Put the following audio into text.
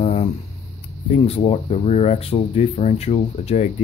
Things like the rear axle, differential, the Jag.